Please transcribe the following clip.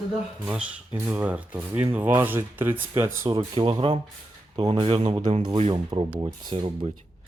Наш інвертор. Він важить 35-40 кг, то, мабуть, будемо вдвоєм пробувати це робити.